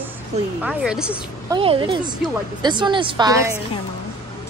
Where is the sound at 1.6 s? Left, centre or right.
Centre.